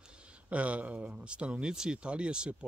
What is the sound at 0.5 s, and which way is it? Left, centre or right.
Speech, centre.